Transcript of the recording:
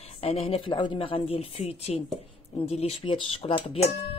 أنا هنا في العود ما غندير ال feuilletine، ندير ليه شوية الشوكولاط أبيض.